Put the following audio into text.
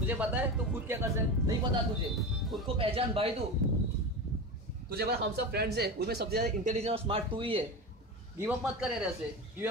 तुझे पता है तू खुद क्या कर सकता है? नहीं पता तुझे, खुद को पहचान भाई तू। तुझे पता हम सब फ्रेंड्स है, उसमें सबसे ज्यादा इंटेलिजेंट और स्मार्ट तू ही है। गिव अप मत कर यार ऐसे।